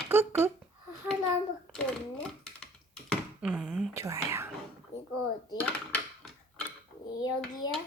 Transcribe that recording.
꾹꾹. 하나밖에 없네. 좋아요. 이거 어디야? 여기야?